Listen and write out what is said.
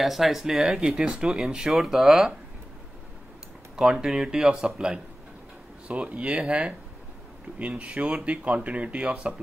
ऐसा इसलिए है कि it is to ensure the continuity of supply. So ये है to ensure the continuity of supply.